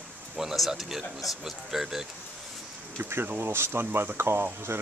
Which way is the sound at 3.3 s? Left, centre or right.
Right.